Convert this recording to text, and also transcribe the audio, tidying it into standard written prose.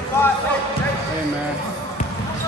Hey, man.